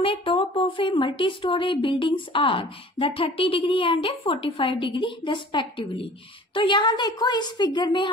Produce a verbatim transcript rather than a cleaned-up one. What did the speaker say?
A top of a multi-story buildings are the thirty degree and a forty-five degree respectively. तो यहाँ देखो, इस figure में।